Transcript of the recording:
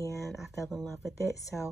and I fell in love with it. So